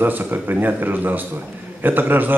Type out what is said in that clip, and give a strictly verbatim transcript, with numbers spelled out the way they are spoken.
Как принять гражданство. Это гражданство.